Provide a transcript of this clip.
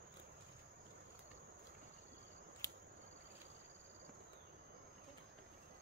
(no speech)